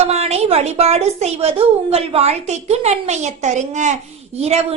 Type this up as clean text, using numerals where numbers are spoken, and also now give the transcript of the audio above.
பகவானை வழிபாடு செய்வது உங்கள் வாழ்க்கைக்கு நன்மையை தருங்க. இரவு.